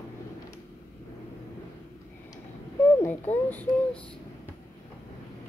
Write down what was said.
Oh my gosh, yes.